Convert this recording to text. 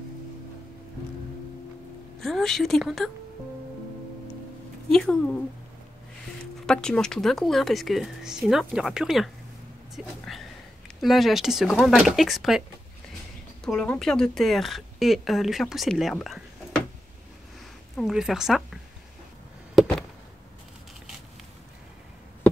Ah mon chou, t'es content? Youhou! Faut pas que tu manges tout d'un coup, hein, parce que sinon, il n'y aura plus rien. Là, j'ai acheté ce grand bac exprès pour le remplir de terre et lui faire pousser de l'herbe. Donc je vais faire ça.